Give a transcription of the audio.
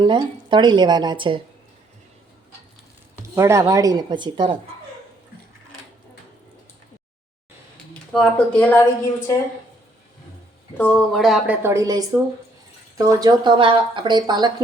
તળી લેવાના છે વડા વાળીને પછી તરત. તો આપણું તેલ આવી ગયું છે, તો વડા આપણે તળી લઈશું. તો જો તમે આપણે પાલક.